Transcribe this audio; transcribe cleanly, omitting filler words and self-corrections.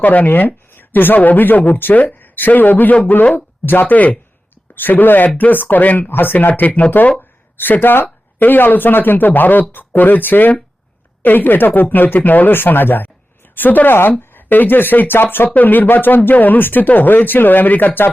করা নিয়ে যেসব অভিযোগ উঠছে, সেই অভিযোগগুলো যাতে সেগুলো অ্যাড্রেস করেন হাসিনা ঠিক মতো, সেটা এই আলোচনা কিন্তু ভারত করেছে, এটা কূটনৈতিক মহলে শোনা যায়। সুতরাং এই যে সেই চাপ সত্ত্বেও নির্বাচন যে অনুষ্ঠিত হয়েছিল আমেরিকার চাপ।